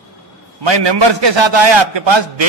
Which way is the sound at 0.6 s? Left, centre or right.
Right.